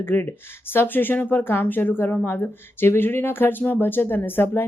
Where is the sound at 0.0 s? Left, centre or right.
Left.